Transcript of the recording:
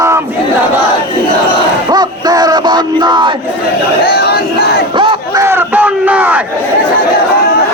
রক্তের বন্যায়, রক্তের বন্যায়।